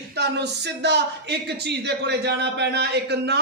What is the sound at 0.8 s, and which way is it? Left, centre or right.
A man's voice, right.